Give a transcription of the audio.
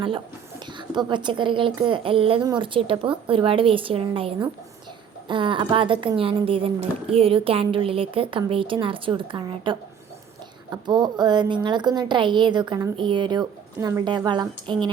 അപ്പോൾ പച്ചക്കറികൾക്ക് എല്ലാതും മുറിച്ചിട്ടപ്പോൾ ഒരുപാട് വേസ്റ്റുകളുണ്ടായിരുന്നു. അപ്പോൾ അതൊക്കെ ഞാൻ എന്ത് ചെയ്തിട്ടുണ്ട്, ഈ ഒരു ക്യാനിന്റെ ഉള്ളിലേക്ക് കംപ്ലീറ്റ് നിറച്ച് കൊടുക്കുകയാണ് കേട്ടോ. അപ്പോൾ നിങ്ങളൊക്കെ ഒന്ന് ട്രൈ ചെയ്ത് നോക്കണം ഈ ഒരു നമ്മുടെ വളം എങ്ങനെ.